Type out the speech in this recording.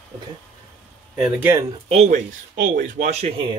Okay. And again, always, always wash your hands.